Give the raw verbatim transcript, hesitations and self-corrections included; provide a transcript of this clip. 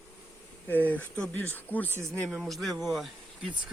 Е, Хто більш в курсі з ними, можливо, підскаже.